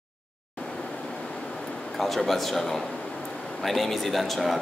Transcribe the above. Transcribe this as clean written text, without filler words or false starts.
Culture Buzz Shalom. My name is Idan Sharabi.